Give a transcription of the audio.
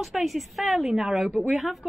Space is fairly narrow, but we have got